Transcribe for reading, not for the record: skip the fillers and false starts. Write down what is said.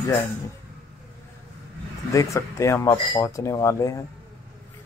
जाएंगे। देख सकते हैं हम अब पहुंचने वाले हैं।